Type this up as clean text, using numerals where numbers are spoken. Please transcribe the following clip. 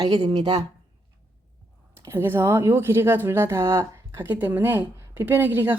알게 됩니다. 여기서 요 길이가 둘 다 같기 때문에 빗변의 길이가